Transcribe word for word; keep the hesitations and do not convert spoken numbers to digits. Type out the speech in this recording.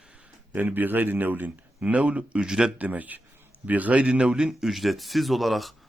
Yani bi gayri nevlin. Nevl ücret demek. Bi gayri nevlin ücretsiz olarak.